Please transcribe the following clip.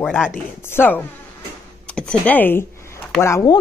It, I did. So today, what I want